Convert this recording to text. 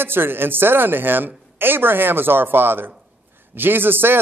Answered and said unto him, Abraham is our father. Jesus saith